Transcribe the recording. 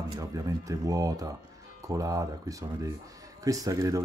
Ovviamente vuota, colata, qui sono dei... Questa credo.